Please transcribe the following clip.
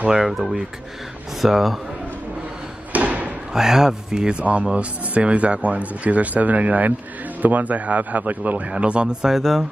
Color of the week. So I have these almost same exact ones, but these are $7.99. The ones I have have like little handles on the side though.